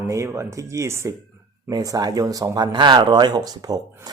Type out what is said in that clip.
นี้วันที่ 20 เมษายน 2566